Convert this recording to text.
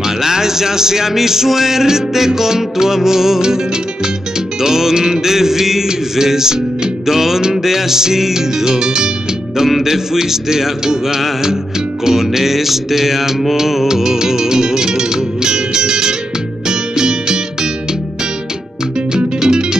Malaya sea mi suerte con tu amor. ¿Dónde vives? ¿Dónde has ido? ¿Dónde fuiste a jugar con este amor?